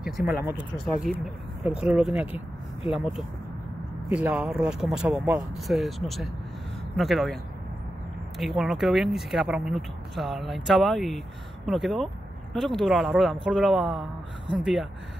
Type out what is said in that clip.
Y encima la moto, o sea, estaba aquí, el agujero lo tenía aquí, en la moto. Y la rueda con masa bombada, entonces no sé, no quedó bien. Y bueno, no quedó bien ni siquiera para un minuto. O sea, la hinchaba y bueno, quedó, no sé cuánto duraba la rueda, a lo mejor duraba un día.